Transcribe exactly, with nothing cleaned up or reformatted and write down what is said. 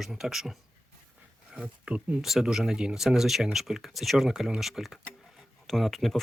Так що тут все дуже надійно. Це не звичайна шпилька, це чорна кальона шпилька. От вона тут не.